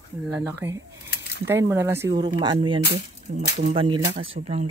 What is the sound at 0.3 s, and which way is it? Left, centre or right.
Speech, centre.